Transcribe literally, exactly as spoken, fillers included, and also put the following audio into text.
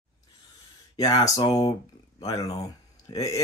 Yeah, so I don't know. It,